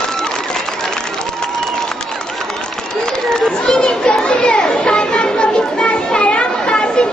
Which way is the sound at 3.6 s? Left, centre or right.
Left.